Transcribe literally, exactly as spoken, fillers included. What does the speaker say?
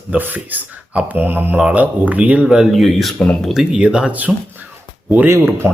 The face. அப்போ நம்மளால் ஒரு real value use பண்ணும்போது ஏதாச்சும் ஒரே ஒரு பாயிண்ட்.